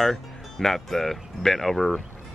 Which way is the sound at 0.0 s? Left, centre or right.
Centre.